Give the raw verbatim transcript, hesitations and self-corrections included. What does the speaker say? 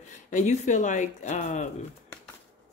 And you feel like, um,